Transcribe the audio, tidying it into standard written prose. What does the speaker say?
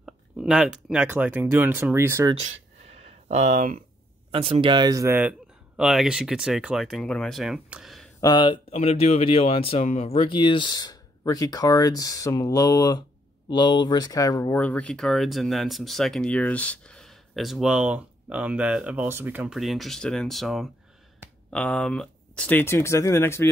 Not collecting, doing some research on some guys that, I guess you could say collecting. What am I saying? I'm going to do a video on some rookies, rookie cards, some low risk, high reward rookie cards, and then some second years as well that I've also become pretty interested in. So stay tuned, because I think the next video